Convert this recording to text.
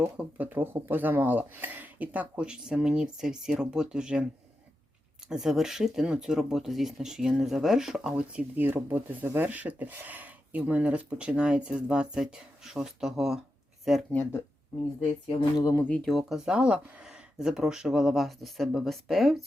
Потроху позамало. І так хочеться мені це всі роботи вже завершити. Ну, цю роботу, звісно, що я не завершу, а оці дві роботи завершити. І в мене розпочинається з 26 серпня. Мені здається, я в минулому відео казала, запрошувала вас до себе в СП.